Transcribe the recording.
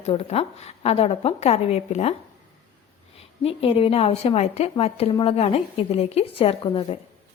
കൊടുക്കാം. അതോടൊപ്പം കറിവേപ്പില. ഇനി എരിവിന് ആവശ്യമായിട്ട് വറ്റൽമുളകാണ് ഇതിലേക്ക് ചേർക്കുന്നത്.